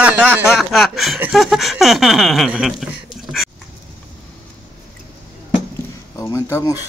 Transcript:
Aumentamos.